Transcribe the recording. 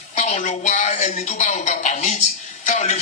Báwọn lọ wá ẹni tó bá wọn gba permit táwọn lè.